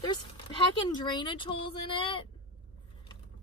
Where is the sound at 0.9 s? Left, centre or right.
Centre.